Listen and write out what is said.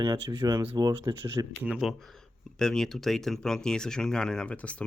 Czy wziąłem zwłoczny, czy szybki, no bo pewnie tutaj ten prąd nie jest osiągany nawet o 100.